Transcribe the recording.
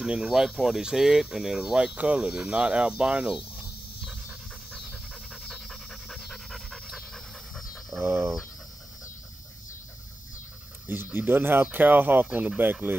In the right part of his head, and they're the right color. They're not albino. He doesn't have cowhawk on the back leg.